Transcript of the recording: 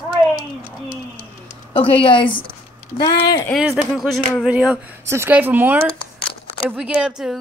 Crazy. Okay, guys, that is the conclusion of our video. Subscribe for more. If we get up to